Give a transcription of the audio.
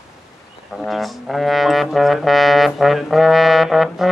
Und dies von unseren Knechten treu und